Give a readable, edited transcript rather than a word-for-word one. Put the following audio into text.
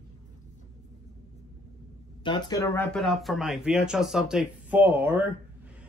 That's gonna wrap it up for my VHS update for